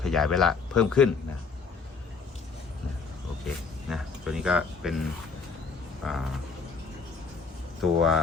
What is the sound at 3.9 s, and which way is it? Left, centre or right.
Speech, centre.